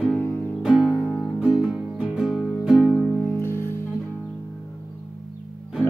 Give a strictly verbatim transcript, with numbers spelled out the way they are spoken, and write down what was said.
(no speech)